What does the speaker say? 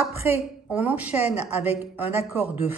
Après, on enchaîne avec un accord de